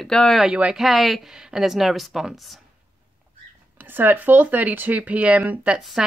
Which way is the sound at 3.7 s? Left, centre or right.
Right.